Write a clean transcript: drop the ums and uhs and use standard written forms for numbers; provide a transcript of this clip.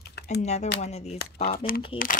Another one of these bobbin cases.